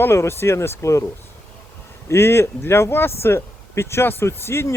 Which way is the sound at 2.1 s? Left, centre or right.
Left.